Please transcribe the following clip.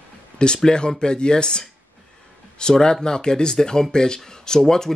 Display home page, yes. So right now, okay, this is the home page. So what we